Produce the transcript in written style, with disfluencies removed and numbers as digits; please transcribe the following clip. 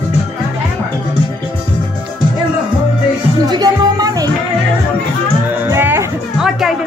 Did you get more money? Yeah, I gave him.